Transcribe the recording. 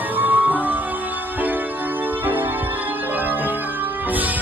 (no speech)